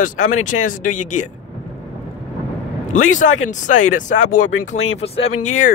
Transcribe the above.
How many chances do you get? Least I can say that Cyborg been clean for 7 years.